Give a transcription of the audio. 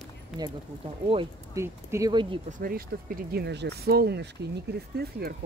Мега круто. Ой, переводи, посмотри, что впереди нас ждет. Солнышки, не кресты сверху.